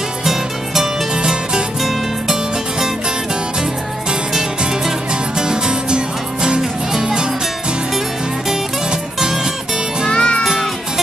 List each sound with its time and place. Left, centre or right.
0.2 s music: centre
1.1 s music: right
4.3 s music: centre
5.4 s music: right
6.9 s music: centre
10.1 s music: left